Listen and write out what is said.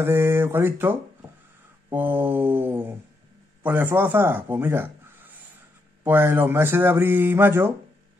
De eucalipto, por el flor de azahar, pues mira, pues los meses de abril y mayo.